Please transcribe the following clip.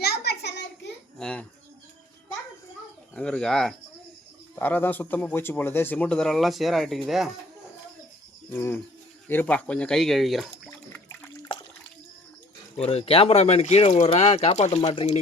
ஆ, அங்கே இருக்கா? தரை தான் சுத்தமாக போச்சு போலதே. சிமெண்ட்டு தரெல்லாம் சேராகிட்டுக்குதே. ம், இருப்பா, கொஞ்சம் கை கழுவிக்கிறேன். ஒரு கேமராமேன் கீழே விழுறேன், காப்பாற்ற மாட்டீங்க.